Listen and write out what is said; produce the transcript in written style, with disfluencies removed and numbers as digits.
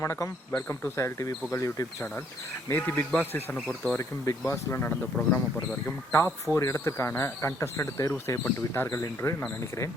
வணக்கம், welcome to Seyal TV Pugazh YouTube channel. நேற்று big pass சீசனை பொறுத்த வரைக்கும், பிக் பாஸில் நடந்த ப்ரோக்ராமை பொறுத்த வரைக்கும் டாப் 4 இடத்துக்கான கண்டஸ்டன்ட் தேர்வு செய்யப்பட்டு விட்டார்கள் என்று நான் நினைக்கிறேன்.